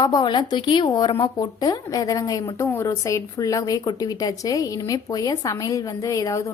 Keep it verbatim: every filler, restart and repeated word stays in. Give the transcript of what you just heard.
சோபாவெல்லாம் தூக்கி ஓரமாக போட்டு வித வெங்காயம் மட்டும் ஒரு சைடு ஃபுல்லாகவே கொட்டி விட்டாச்சு. இனிமேல் போய் சமையல் வந்து ஏதாவது.